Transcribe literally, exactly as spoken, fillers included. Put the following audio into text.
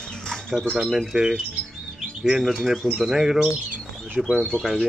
Está totalmente bien, no tiene punto negro. No sé si puede enfocar bien.